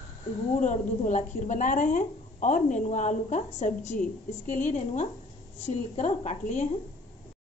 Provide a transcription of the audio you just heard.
गुड़ और दूध वाला खीर बना रहे हैं और नेनुआ आलू का सब्जी। इसके लिए नेनुआ छील कर काट लिए हैं।